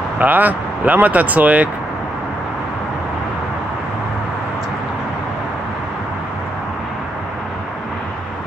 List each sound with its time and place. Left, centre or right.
0.2 s speech: right